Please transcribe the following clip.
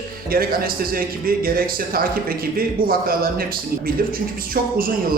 Gerek anestezi ekibi gerekse takip ekibi bu vakaların hepsini bilir. Çünkü biz çok uzun yıllar